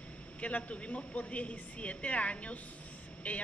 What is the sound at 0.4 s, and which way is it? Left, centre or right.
Speech, left.